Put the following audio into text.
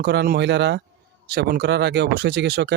করান মহিলারা সেবন করার আগে অবশ্যই চিকিৎসকের।